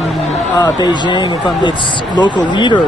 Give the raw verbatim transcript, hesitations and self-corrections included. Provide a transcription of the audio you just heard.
Uh, Beijing, from its local leaders.